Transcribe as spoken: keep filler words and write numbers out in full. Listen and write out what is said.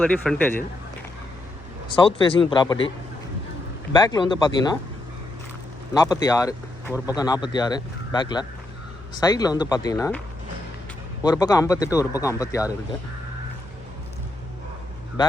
அடி frontage, south facing property. பேக்கில் வந்து பார்த்தீங்கன்னா நாற்பத்தி ஆறு, ஒரு பக்கம் நாற்பத்தி ஆறு பேக்கில். சைடில் வந்து பார்த்தீங்கன்னா ஒரு பக்கம் ஐம்பத்தெட்டு, ஒரு பக்கம் ஐம்பத்தி ஆறு இருக்குது. பேக்.